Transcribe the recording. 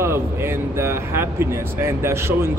And happiness and showing.